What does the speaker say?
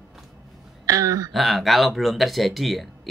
Nah, kalau belum terjadi ya.